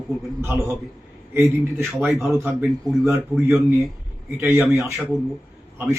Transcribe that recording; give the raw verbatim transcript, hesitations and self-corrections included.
করবেন, ভালো হবে। এই দিনটিতে সবাই ভালো থাকবেন পরিবার পরিজন নিয়ে, এটাই আমি আশা করব। আমি।